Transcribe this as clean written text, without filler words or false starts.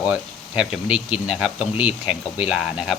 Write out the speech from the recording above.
ก็แทบจะไม่ได้กินนะครับ ต้องรีบแข่งกับเวลานะครับ